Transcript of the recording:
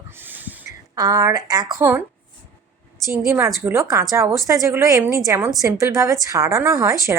আর এখন চিংড়ি মাছগুলো কাঁচা অবস্থায় যেগুলো এমনি যেমন সিম্পলভাবে ছাড়ানো হয়।